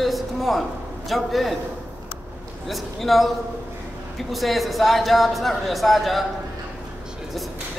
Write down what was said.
Come on, jump in. This, you know, people say it's a side job. It's not really a side job. It's